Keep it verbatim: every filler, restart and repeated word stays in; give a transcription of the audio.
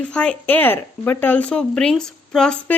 Purify air but also brings prosperity.